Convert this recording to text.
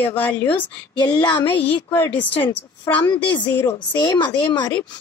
Values எல்லாமே equal distance from the zero. Same அதே மாதிரி.